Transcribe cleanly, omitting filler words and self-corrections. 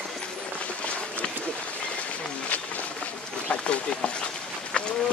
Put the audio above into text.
ខ្លាចចូលទេ។